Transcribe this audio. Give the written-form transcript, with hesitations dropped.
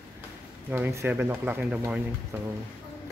Going 7 o'clock in the morning. So.